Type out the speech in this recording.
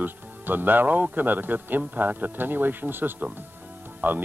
The Narrow Connecticut Impact Attenuation System, a